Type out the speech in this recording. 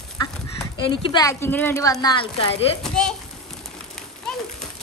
എനിക്ക് പാക്കിങ്ങിന് വേണ്ടി വന്ന ആൾക്കാര്.